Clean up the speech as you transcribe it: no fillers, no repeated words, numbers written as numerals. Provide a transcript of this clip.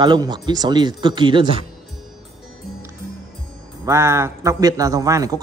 Lông hoặc kích 6 ly cực kỳ đơn giản. Và đặc biệt là dòng vai này có.